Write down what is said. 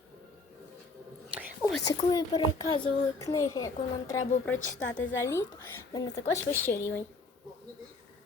О, це коли переказували книги, яку нам треба було прочитати за літо, в мене також вищий рівень.